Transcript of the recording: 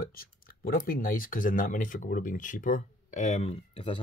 Which would have been nice because then that minifigure would have been cheaper. If that's